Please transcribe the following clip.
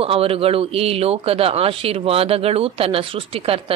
ಅವರುಗಳು ಈ ಲೋಕದ ಆಶೀರ್ವಾದಗಳು ತನ್ನ ಸೃಷ್ಟಿಕರ್ತ.